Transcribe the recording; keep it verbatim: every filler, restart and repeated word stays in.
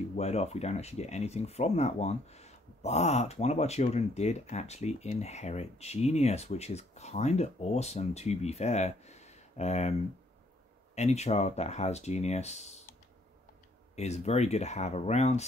Wed off. We don't actually get anything from that one. But one of our children did actually inherit genius, which is kind of awesome, to be fair. Um, any child that has genius is very good to have around.